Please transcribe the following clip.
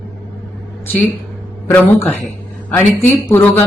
ची प्रमुख आहे आणि ती पुरोगामी.